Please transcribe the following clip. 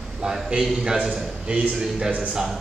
来，A 应该是谁？A 是不是应该是3？